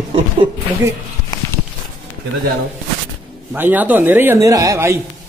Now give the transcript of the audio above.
किधर जाना भाई? यहाँ तो अंधेरा ही अंधेरा है भाई।